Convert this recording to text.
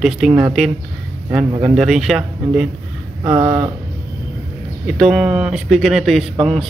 Testing natin. Yan, maganda rin siya. And then itong speaker nito is pang